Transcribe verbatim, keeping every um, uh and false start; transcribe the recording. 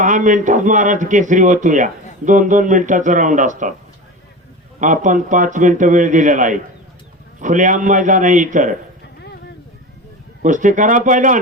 दहा मिनिटात महाराष्ट्र केसरी होतो. या दोन दोन मिनिटाचं राऊंड असतात. आपण पाच मिनिटं वेळ दिलेला आहे. खुलेआम मैदान आहे इतर. कुस्ती करा पहिला.